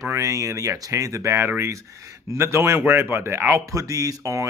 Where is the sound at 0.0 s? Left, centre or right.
Right.